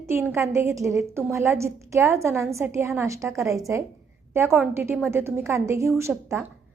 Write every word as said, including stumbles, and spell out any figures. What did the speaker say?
तीन कांदे घेतलेले. तुम्हाला जितक्या जणांसाठी हा नाश्ता करायचा आहे त्या क्वांटिटीमध्ये तुम्ही कांदे घेऊ शकता.